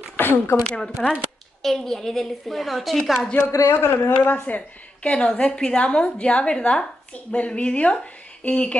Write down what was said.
¿Cómo se llama tu canal? El diario de Lucía. Bueno, chicas, yo creo que lo mejor va a ser que nos despidamos ya, ¿verdad? Sí. Del vídeo y que